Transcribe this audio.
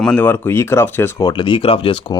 మంది వరకు ఈ క్రాప్ చేసుకోవట్లేదు. ఈ క్రాప్ చేసుకో.